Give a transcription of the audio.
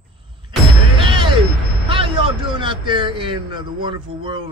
Hey, how y'all doing out there in the wonderful world?